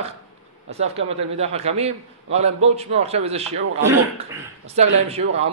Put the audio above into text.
אסף כמה תלמידי חכמים, אמר להם בואו תשמעו עכשיו איזה שיעור עמוק. מסר להם שיעור עמוק.